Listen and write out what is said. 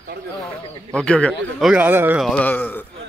Okay okay okay, അതെ അതെ.